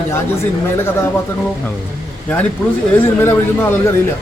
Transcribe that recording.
ഞാൻ ചെയ്ത സിനിമയിലെ കഥാപാത്രങ്ങളോ, ഞാനിപ്പോഴും ഏത് സിനിമയിൽ അഭിനയിക്കുന്ന ആളുകൾക്ക് അറിയില്ല.